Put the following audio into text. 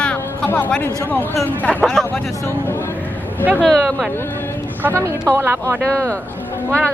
เขาบอกว่า1 ชั่วโมงครึ่งแต่ว่าเราก็จะสู้ ก็คือเหมือนเขาจะมีโต๊ะรับออเดอร์ ว่าเรา